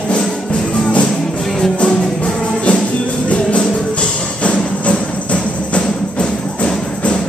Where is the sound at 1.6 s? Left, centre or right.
Centre.